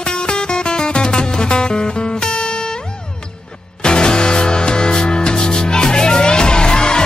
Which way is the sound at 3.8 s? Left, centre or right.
Left.